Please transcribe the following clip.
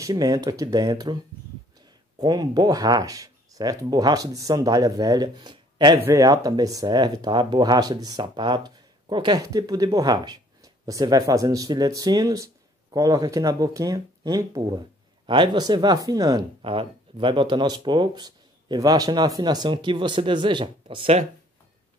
Enchimento aqui dentro com borracha, certo? Borracha de sandália velha, EVA também serve, tá? Borracha de sapato, qualquer tipo de borracha. Você vai fazendo os filetes finos, coloca aqui na boquinha e empurra. Aí você vai afinando, vai botando aos poucos e vai achando a afinação que você deseja, tá certo?